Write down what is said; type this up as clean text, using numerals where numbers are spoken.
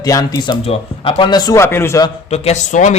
ધ્યાનથી સમજો. આપણને શું આપેલું છે? તો કે 100.